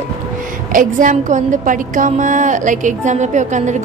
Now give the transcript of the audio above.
எக்ஸாமுக்கு வந்து படிக்காமல் லைக் எக்ஸாமில் போய் உட்காந்துட்டு.